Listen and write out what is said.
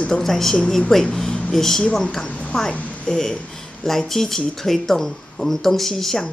都在县议会，也希望赶快来积极推动我们东西向。